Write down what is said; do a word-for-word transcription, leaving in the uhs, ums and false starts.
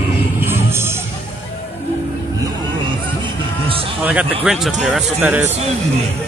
Oh, they got the Grinch up there. That's what that is.